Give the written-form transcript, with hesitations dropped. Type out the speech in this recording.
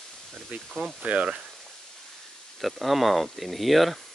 And we compare that amount in here.